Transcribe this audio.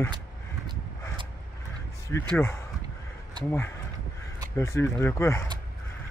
12km 정말 열심히 달렸고요.